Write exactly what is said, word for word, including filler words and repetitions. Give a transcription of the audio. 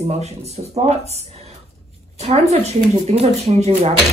Emotions. So thoughts, times are changing, things are changing rapidly.